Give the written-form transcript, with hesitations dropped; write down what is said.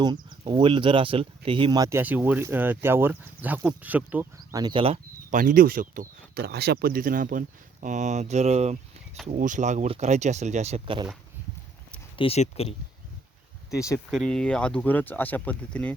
देऊन ओल जर असेल तर ही माती अशी वर त्यावर झाकू शकतो आणि त्याला पाणी देऊ शकतो. तर अशा पद्धतीनं आपण जर ऊस लागवड करायची असेल ज्या शेतकऱ्याला, ते शेतकरी अगोदरच अशा पद्धतीने.